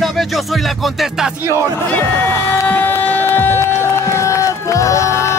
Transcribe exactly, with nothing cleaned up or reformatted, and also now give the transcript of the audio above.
Vez yo soy la contestación.